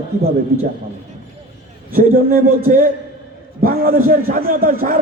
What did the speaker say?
কিভাবে বিচার পাবে? সেই জন্যে বলছে বাংলাদেশের স্বাধীনতার।